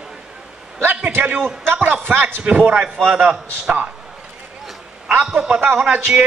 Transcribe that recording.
Let me tell you a couple of facts before I further start. आपको पता होना चाहिए।